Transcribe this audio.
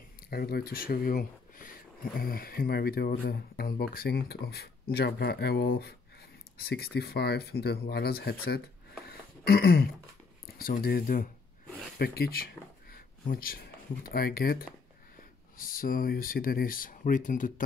I would like to show you in my video the unboxing of Jabra Evolve 65, the wireless headset. So this is the package which I get. So you see there is written the